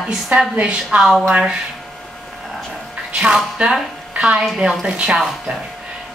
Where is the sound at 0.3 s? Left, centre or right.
Right.